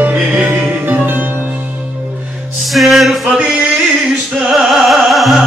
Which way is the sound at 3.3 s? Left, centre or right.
Centre.